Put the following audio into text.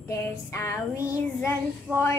There's a reason for